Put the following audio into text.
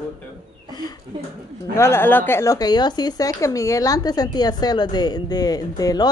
No, lo que yo sí sé es que Miguel antes sentía celos del